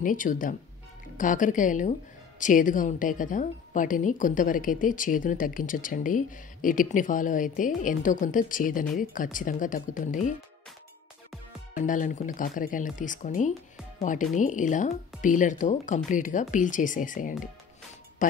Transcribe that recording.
చూద్దాం. కాకరకాయలు చేదుగా ఉంటాయి కదా, వాటిని కొంతవరకైతే చేదును తగ్గించవచ్చండి. ఈ టిప్ని ఫాలో అయితే ఎంతో కొంత చేదు అనేది ఖచ్చితంగా తగ్గుతుంది. వండాలనుకున్న కాకరకాయలను తీసుకొని వాటిని ఇలా పీలర్తో కంప్లీట్గా పీల్ చేసేసేయండి.